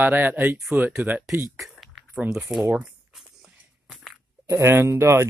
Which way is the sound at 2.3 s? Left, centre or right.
Centre.